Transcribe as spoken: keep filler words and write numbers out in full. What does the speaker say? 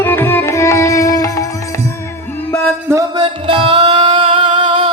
বান্ধব না।